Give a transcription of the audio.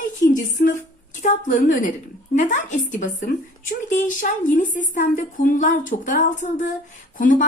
12. sınıf kitaplarını öneririm. Neden eski basım? Çünkü değişen yeni sistemde konular çok daraltıldı. Konu